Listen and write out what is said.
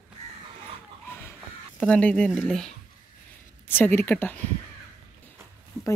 അപ്പോൾ തന്നെ ഇത് കണ്ടില്ലേ ചകിരിക്കട്ട. അപ്പോൾ